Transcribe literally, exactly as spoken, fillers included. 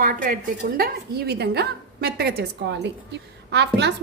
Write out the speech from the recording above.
Water add చేయకుండా ఈ విధంగా మెత్తగా చేసుకోవాలి. Half glass.